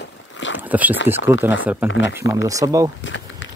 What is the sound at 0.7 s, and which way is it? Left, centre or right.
Speech, centre.